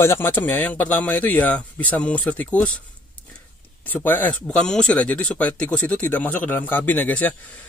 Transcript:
Banyak macam ya. Yang pertama itu ya bisa mengusir tikus supaya bukan mengusir ya, jadi supaya tikus itu tidak masuk ke dalam kabin ya guys ya.